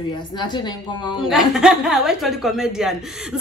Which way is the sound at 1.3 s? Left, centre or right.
Centre.